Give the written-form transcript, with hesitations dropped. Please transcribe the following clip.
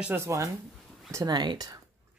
This one tonight.